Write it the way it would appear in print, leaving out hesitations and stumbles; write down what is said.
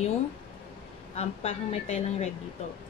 Yung parang may telang red dito.